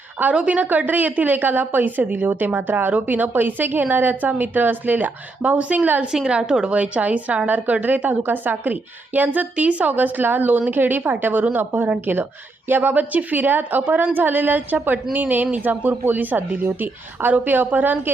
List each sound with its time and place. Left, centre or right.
0.2 s a woman's voice: right